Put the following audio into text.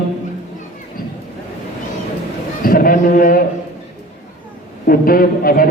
सन्माननीय उद्योग आघाडी.